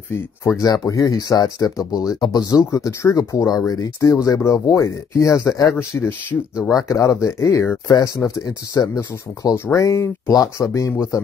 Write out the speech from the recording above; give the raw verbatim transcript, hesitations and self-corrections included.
Feats. For example, here he sidestepped a bullet, a bazooka, the trigger pulled already, still was able to avoid it. He has the accuracy to shoot the rocket out of the air fast enough to intercept missiles from close range, blocks a beam with a